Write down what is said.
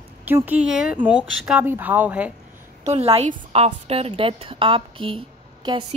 क्योंकि ये मोक्ष का भी भाव है, तो life after death आपकी कैसी।